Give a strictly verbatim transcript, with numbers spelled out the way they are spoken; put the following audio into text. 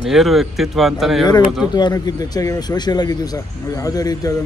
ಮೇರು ವ್ಯಕ್ತಿತ್ವ ಅಂತಾನೆ ಹೇಳ್ಬೋದು. ಬೇರೆ ವ್ಯಕ್ತಿತ್ವ ಅನ್ನೋಕ್ಕಿಂತ ಹೆಚ್ಚಾಗಿ ನಾವು ಸೋಷಿಯಲ್ ಆಗಿದ್ದೀವಿ ಸರ್. ನಾವು ಯಾವುದೇ ರೀತಿಯಾದ.